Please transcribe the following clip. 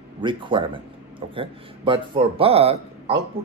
requirement, okay? But for buck, output.